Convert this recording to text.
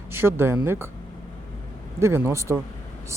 Щоденник 90.